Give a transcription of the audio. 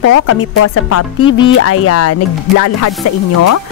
Po, kami po sa POPTV ay naglalahad sa inyo.